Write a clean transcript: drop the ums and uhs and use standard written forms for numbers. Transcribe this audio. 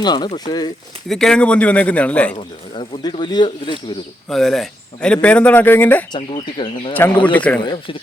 ആണ് പക്ഷേ ഇത് കിഴങ്ങ് പൊന്തി വന്നേക്കുന്നതാണല്ലേ? അത് പൊന്തിയിട്ട് വലിയ ഇതിലേക്ക് വരും. അതെ അല്ലേ? അതിന്റെ പേരെന്താണ് ആ കിഴങ്ങിന്റെ? ചങ്കുപൊട്ടി കിഴങ്ങ്. ചങ്കുപൊട്ടി കിഴങ്ങ്. പക്ഷേ ഇത്.